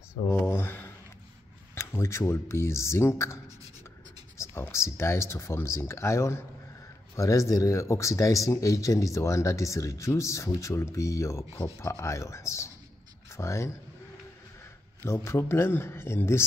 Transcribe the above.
So, which will be zinc, is oxidized to form zinc ion, whereas the oxidizing agent is the one that is reduced, which will be your copper ions. Fine, no problem. In this